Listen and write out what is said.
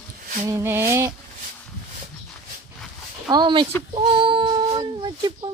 Nene. Oh, may sipon. May sipon.